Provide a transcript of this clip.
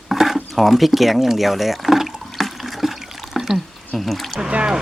หอมพริกแกงอย่างเดียวเลยอะ พระเจ้า